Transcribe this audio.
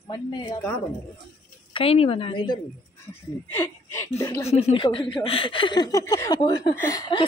मन में याद। कहाँ बना रहे? कहीं नहीं बना रहे। इधर हूँ। डर लग रहा है कभी भी।